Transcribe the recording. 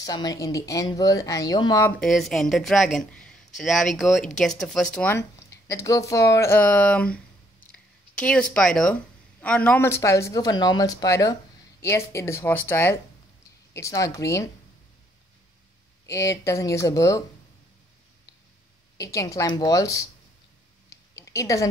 Summon in the end world, and your mob is Ender Dragon. So there we go, it gets the first one. Let's go for Chaos Spider or normal spider. Let's go for normal spider. Yes, it is hostile. It's not green. It doesn't use a bow. It can climb walls. It doesn't